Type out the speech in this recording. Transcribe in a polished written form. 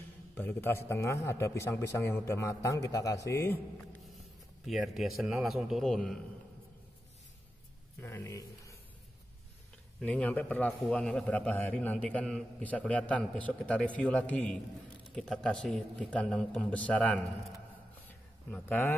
Baru kita kasih tengah, ada pisang-pisang yang udah matang kita kasih biar dia senang langsung turun. Nah, ini nyampe perlakuan sampai berapa hari nanti kan bisa kelihatan. Besok kita review lagi, kita kasih di kandang pembesaran. Maka